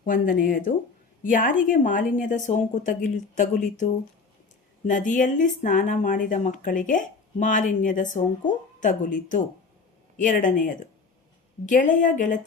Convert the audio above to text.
ಒಂದನೆಯದು, ಯಾರಿಗೆ ಮಾಲಿನ್ಯದ ಸೋಂಕು ತಗುಲಿತು? ನದಿಯಲ್ಲಿ ಸ್ನಾನ ಮಾಡಿದ ಮಕ್ಕಳಿಗೆ ಮಾಲಿನ್ಯದ ಸೋಂಕು ತಗುಲಿತು. ಎರಡನೆಯದು, ಗೆಳೆಯ.